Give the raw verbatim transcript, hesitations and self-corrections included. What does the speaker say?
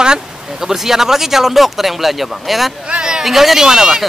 Kan? Ya, kebersihan, apalagi calon dokter yang belanja, Bang, ya kan? Tinggalnya di mana, Bang?